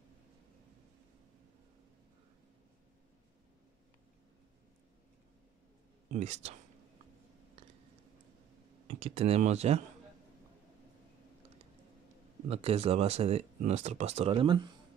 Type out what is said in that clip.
Listo. Aquí tenemos ya lo que es la base de nuestro pastor alemán.